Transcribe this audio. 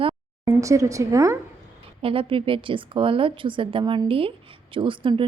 మంచి రుచిగా ఎలా ప్రిపేర్ చేసుకోవాలో చూసేద్దామండి. చూస్తుంటే.